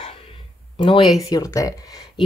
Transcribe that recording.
No voy a decirte.